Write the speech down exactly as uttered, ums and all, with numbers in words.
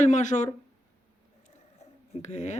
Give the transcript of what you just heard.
Мажор, Г.